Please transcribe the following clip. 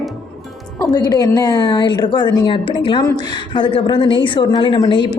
உங்கள்கிட்ட என்ன ஆயில் இருக்கோ அதை நீங்கள் ஆட் பண்ணிக்கலாம். அதுக்கப்புறம் வந்து நெய் சோறுனாலே நம்ம நெய்.